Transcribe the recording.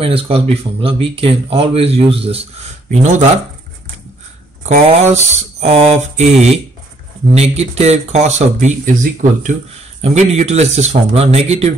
Minus cos B formula, we can always use this. We know that cos of A negative cos of B is equal to, I'm going to utilize this formula, negative.